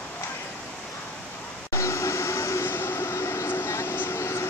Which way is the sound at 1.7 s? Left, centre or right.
Left.